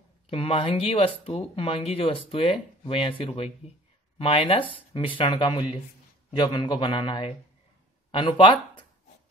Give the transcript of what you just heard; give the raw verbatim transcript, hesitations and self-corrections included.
कि महंगी वस्तु महंगी जो वस्तु है बयासी रुपए की माइनस मिश्रण का मूल्य जो अपन को बनाना है, अनुपात।